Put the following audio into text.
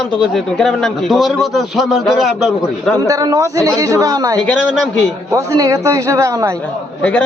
তো কইছে, তুমি গ্রামের নাম কি? তোমার কথা 6 মাস ধরে আপ ডাউন করি। তুমি তারা নোয়াছি নাকি হিসেবে নাই। এই গ্রামের নাম কি? ওসি নাকি তো হিসেবে নাই। এই গ্রাম।